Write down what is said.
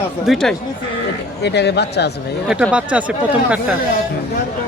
দুইটাই? এটাকে বাচ্চা আছে ভাই। একটা বাচ্চা আছে প্রথম কাঠটা।